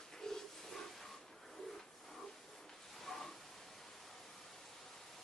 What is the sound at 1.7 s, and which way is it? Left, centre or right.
Printer, centre.